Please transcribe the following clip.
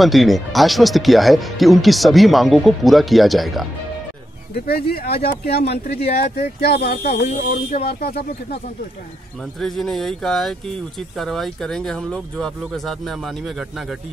मुख्यमंत्री ने आश्वस्त किया है कि उनकी सभी मांगों को पूरा किया जाएगा। दीपेश जी, आज आपके यहाँ मंत्री जी आए थे, क्या वार्ता हुई और उनके वार्ता से आप लोग कितना संतुष्ट हैं? मंत्री जी ने यही कहा है कि उचित कार्रवाई करेंगे हम लोग, जो आप लोग के साथ में अमानवीय घटना घटी।